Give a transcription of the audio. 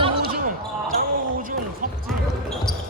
호중, 짱호, 호중, 석진.